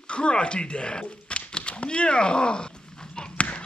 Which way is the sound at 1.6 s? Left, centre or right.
Left.